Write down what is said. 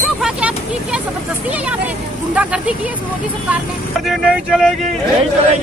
उठा के आप की क्या जबरदस्ती है यहाँ पे, गुंडागर्दी की है इस मोदी सरकार ने। नहीं चलेगी, नहीं चलेगी।